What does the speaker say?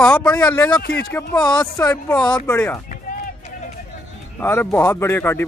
बहुत बढ़िया, ले जाओ खींच के, बहुत सही, बहुत बढ़िया। अरे बहुत बढ़िया काटी।